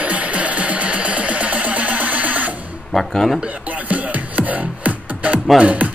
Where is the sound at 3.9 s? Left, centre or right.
Right.